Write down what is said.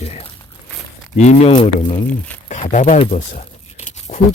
이명으로는 가다발버섯,